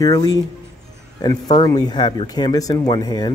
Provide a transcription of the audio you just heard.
Securely and firmly have your canvas in one hand.